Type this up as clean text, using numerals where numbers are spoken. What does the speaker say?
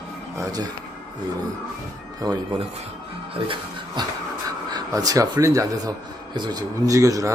아, 이제 여기는 병원 입원했고요. 다리가 마취가 풀린지 안 돼서 계속 지금 움직여주라.